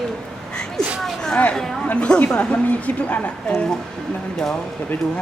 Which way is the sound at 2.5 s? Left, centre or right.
Left.